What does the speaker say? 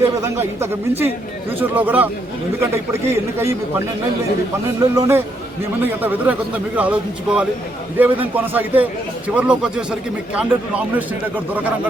విధంగా ఇంతకు మించి ఫ్యూచర్లో కూడా, ఎందుకంటే ఇప్పటికీ ఎన్నికయ్యి మీ 12 నెలలు అయింది. 12 నెలల్లోనే మీ ముందు ఎంత వ్యతిరేకత ఉందో మీరు ఆలోచించుకోవాలి. ఇదే విధంగా కొనసాగితే చివరిలోకి వచ్చేసరికి మీ క్యాండిడేట్ నామినేషన్ దగ్గర దొరకరంగా.